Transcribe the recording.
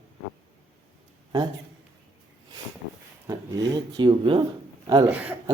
હા, એ ચીવ ગયો. હાલો.